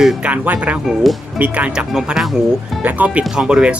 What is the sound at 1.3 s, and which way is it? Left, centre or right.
Speech, right.